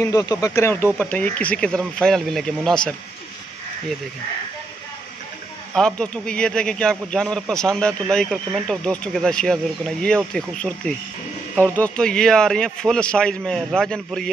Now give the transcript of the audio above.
तीन दोस्तों बकरे और दो पट्टे, ये किसी के तरफ फाइनल मिलेंगे मुनासिब। ये देखें आप दोस्तों को, ये देखें कि आपको जानवर पसंद है तो लाइक और कमेंट और दोस्तों के साथ शेयर ज़रूर करना। ये होती है खूबसूरती। और दोस्तों ये आ रही हैं फुल साइज़ में राजनपुर।